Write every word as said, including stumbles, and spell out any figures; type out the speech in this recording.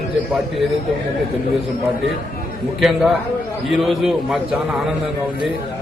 Party ఏదైతే ఉందంటే Telugu Desam party. ముఖ్యంగా ఈ రోజు మాకు చాలా ఆనందంగా ఉంది.